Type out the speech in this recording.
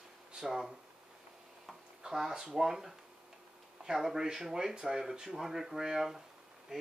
Some class 1 calibration weights. I have a 200 gram